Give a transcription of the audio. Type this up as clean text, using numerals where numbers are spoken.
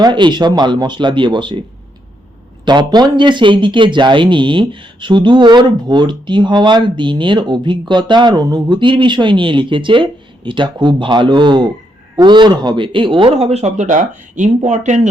এইসব মাল মশলা দিয়ে বসে। তপন যে সেই দিকে যায়নি, শুধু ওর ভর্তি হওয়ার দিনের অভিজ্ঞতা আর অনুভূতির বিষয় নিয়ে লিখেছে, এটা খুব ভালো, ওর হবে। এই ওর হবে শব্দটা ইম্পর্টেন্ট।